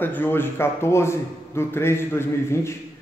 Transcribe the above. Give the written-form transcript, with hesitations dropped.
De hoje, 14/3/2020.